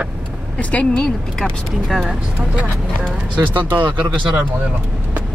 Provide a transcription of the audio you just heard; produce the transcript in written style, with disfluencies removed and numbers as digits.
Es que hay 1000 pickups pintadas. Están todas pintadas. Sí, están todas. Creo que ese era el modelo.